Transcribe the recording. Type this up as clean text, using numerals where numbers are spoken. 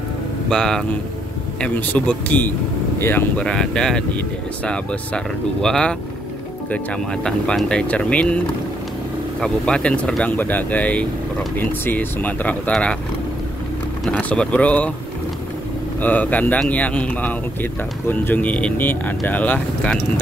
Bang M. Subeki yang berada di Desa Besar 2, Kecamatan Pantai Cermin, Kabupaten Serdang Bedagai, Provinsi Sumatera Utara. Nah, Sobat Bro, kandang yang mau kita kunjungi ini adalah kandang